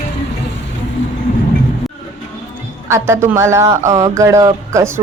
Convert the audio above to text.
आता तुम्हाला गडप, कसू.